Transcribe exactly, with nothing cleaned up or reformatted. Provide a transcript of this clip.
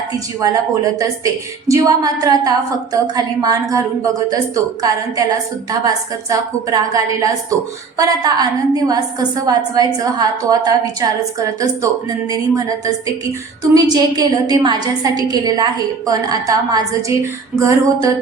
ती जीवाला बोलत असते. जीवा मात्र आता फक्त खाली मान घालून बघत असतो, कारण त्याला सुद्धा भास्करचा खूप राग आलेला असतो. पण आता आनंद निवास कसं वाचवायचं हा तो आता विचारच करत असतो. नंदिनी म्हणत असते की तुम्ही जे केलं ते माझ्यासाठी केलेलं आहे, पण आता माझं जे घर होतं.